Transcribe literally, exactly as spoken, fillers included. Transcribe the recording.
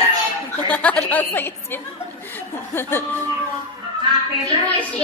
Ano sa'yo? Happy birthday.